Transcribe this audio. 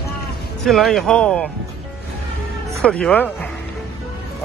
进来以后测体温。